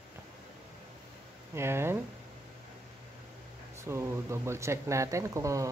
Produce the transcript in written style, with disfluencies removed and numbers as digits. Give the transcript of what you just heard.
Yan. So, double check natin kung